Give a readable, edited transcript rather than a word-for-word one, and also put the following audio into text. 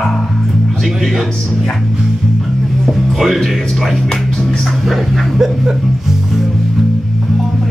Singt ihr jetzt? Ja. Grölt ihr jetzt gleich mit?